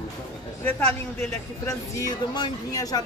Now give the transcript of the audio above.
Detalhinho dele aqui franzido, manguinha já.